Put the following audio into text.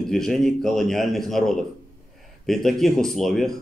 Движений колониальных народов. При таких условиях